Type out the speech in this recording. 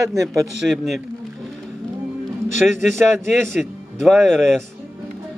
Подшипник 6010 2 РС.